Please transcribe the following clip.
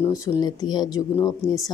सुन लेती है। जुगनू अपने।